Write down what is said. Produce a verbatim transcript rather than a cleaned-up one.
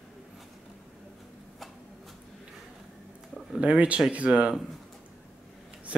Let me check the